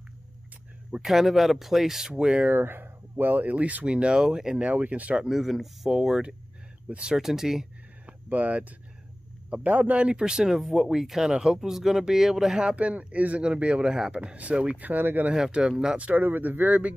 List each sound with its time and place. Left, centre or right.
1.0 s speech: centre
2.4 s speech: right
5.2 s speech: centre
7.2 s speech: centre
8.1 s speech: right
15.3 s speech: centre
16.0 s speech: right